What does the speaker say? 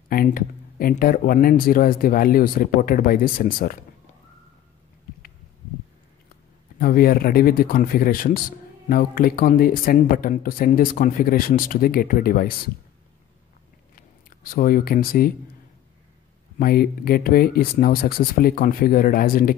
and enter 1 and 0 as the values reported by this sensor. Now we are ready with the configurations. Now click on the send button to send these configurations to the gateway device. So you can see my gateway is now successfully configured as indicated.